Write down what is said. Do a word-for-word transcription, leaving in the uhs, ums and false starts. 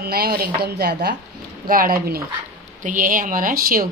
है और एकदम ज़्यादा गाढ़ा भी नहीं। तो ये है हमारा शेव।